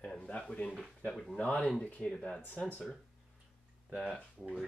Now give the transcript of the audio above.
And that would not indicate a bad sensor. That would